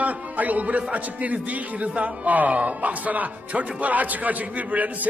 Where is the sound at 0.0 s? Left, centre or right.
Right.